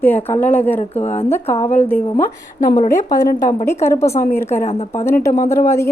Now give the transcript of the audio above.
கள்ளழகருக்கு வந்து காவல் தெய்வமாக நம்மளுடைய 18ஆம் படி கருப்பசாமி இருக்கார். அந்த 18 மந்திரவாதிகள்.